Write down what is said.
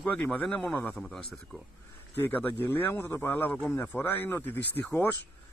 Έγκλημα, δεν είναι μόνο λαθρομεταναστευτικό. Και η καταγγελία μου, θα το επαναλάβω ακόμη μια φορά, είναι ότι δυστυχώς